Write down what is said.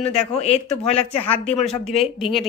দেখো এর তো ভয় লাগছে, হাত দিয়ে মানে সব দিবে ভেঙে।